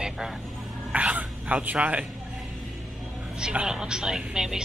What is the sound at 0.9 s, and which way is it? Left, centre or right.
Speech, right.